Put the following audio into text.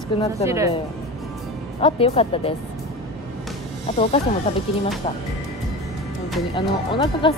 くなったので、あってよかったです。あとお菓子も食べきりました。本当にお腹が。